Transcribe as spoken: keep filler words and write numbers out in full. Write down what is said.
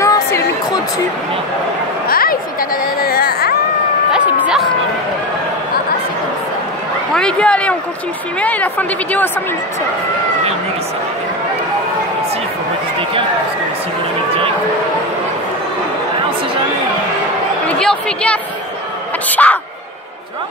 Non, c'est le micro dessus. Ah, il fait ta ta ta ta ta. Ah, c'est bizarre. Ah, ah, c'est comme ça. Bon les gars, allez, on continue de filmer et la fin des vidéos à cinq minutes. Le mur il s'est Si, il faut pas qu'il se décale parce que s'il veut la mettre direct. Ah, on sait jamais. Hein. Les gars, on fait gaffe. Atcha.